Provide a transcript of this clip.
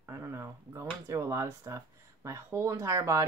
I don't know, going through a lot of stuff. My whole entire body.